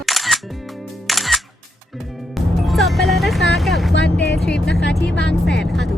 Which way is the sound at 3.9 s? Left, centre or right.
Left.